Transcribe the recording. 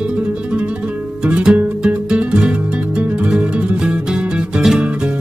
(no speech)